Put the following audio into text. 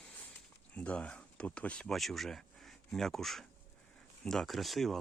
Да, тут ось бачу вже м'якуш. Да, красиво.